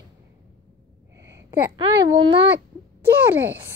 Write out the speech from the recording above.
That I will not get it.